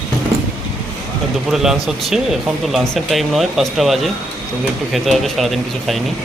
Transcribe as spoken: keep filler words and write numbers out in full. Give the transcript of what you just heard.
দুপুরে লাঞ্চ হচ্ছে। এখন তো লাঞ্চের টাইম নয়, পাঁচটা বাজে, তবু একটু খেতে হবে, সারাদিন কিছু খাইনি।